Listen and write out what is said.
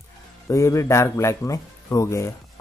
तो ये भी डार्क ब्लैक में हो गए।